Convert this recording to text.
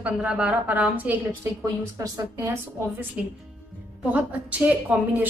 15 बार आप आराम से एक लिपस्टिक को यूज़ कर सकते हैं। सो ऑब्वियसली बहुत अच्छे कॉम्बिनेशन।